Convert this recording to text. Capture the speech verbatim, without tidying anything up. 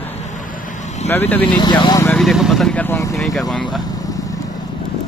मैं भी तभी नहीं किया हूँ, मैं भी देखो पता नहीं कर पाऊँगा कि नहीं कर पाऊँगा।